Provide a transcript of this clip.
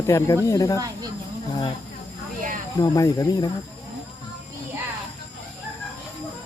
แตนก็มีนะครับ หน่อไม้ก็มีนะครับ